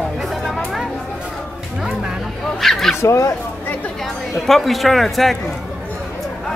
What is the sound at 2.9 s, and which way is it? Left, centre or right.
Speech, left.